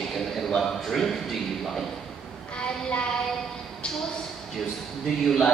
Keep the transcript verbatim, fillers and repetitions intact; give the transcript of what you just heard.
Chicken and what drink do you like? I like juice. Juice. Do you like